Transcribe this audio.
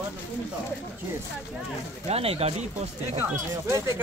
یا نہیں، گاڑی پوسٹ ہے۔